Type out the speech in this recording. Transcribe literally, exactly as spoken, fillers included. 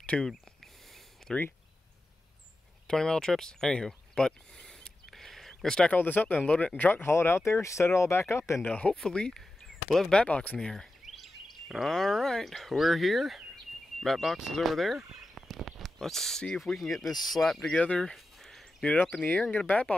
Two, three, twenty mile trips. Anywho, but I'm gonna stack all this up, then load it in the truck, haul it out there, set it all back up, and uh, hopefully we'll have a bat box in the air. All right, we're here. Bat box is over there. Let's see if we can get this slapped together, get it up in the air, and get a bat box.